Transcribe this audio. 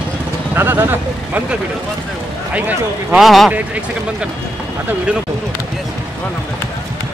दादा दादा, बंद कर व्हिडिओ. ऐक. हा. एक सेकंड, बंद कर आता व्हिडिओ नको.